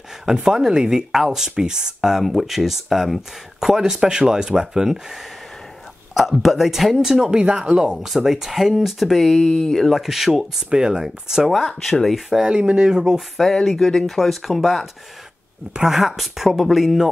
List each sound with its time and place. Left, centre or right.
0.2 s speech: centre
6.1 s speech: centre
7.2 s speech: right
8.2 s speech: centre
9.1 s speech: centre
9.9 s speech: centre
11.9 s speech: centre
12.4 s speech: right
13.7 s speech: centre
15.7 s speech: centre